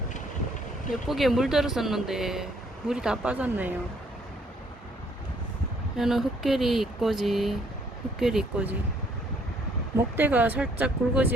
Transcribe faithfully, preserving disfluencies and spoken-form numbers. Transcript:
예쁘게 물들었었는데 물이 다 빠졌네요. 얘는 흑계리 잇꽂이, 흑계리 잇꽂이. 목대가 살짝 굵어지.